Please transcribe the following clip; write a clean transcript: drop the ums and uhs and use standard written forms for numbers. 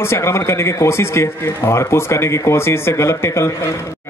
से आक्रमण करने की कोशिश की और पुश करने की कोशिश से गलत टेकल।